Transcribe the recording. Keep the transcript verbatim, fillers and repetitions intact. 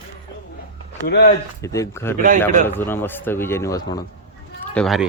सूरज. इथे एक घर भेटलं आम्हाला जुनं मस्त, विजय निवास म्हणून, ते भारी.